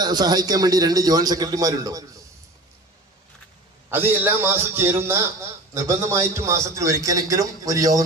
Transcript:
സഹായിക്കാൻ വേണ്ടി രണ്ട് ജോയിന്റ് സെക്രട്ടറിമാരുണ്ടോ? അത് എല്ലാ മാസം ചേരുന്ന, നിർബന്ധമായിട്ടും മാസത്തിൽ ഒരിക്കലെങ്കിലും ഒരു യോഗം.